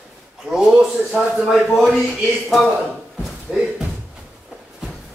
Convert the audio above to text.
Closest hand to my body is power. See?